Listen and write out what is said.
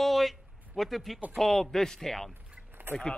What do people call this town? Like